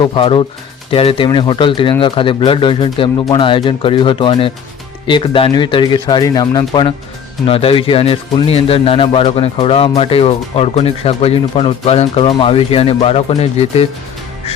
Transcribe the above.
ફાળો ત્યારે તેમણે હોટલ તિરંગા ખાતે બ્લડ ડોનેશન કેમ્પનું પણ આયોજન કર્યું હતું અને એક દાનવીર તરીકે સારી નામના પણ નોંધાવી છે. અને સ્કૂલની અંદર નાના બાળકોને ખવડાવવા માટે ઓર્ગેનિક શાકભાજીનું પણ ઉત્પાદન કરવામાં આવ્યું છે અને બાળકોને જે તે.